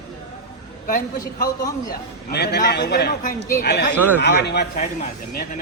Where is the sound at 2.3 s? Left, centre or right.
Left.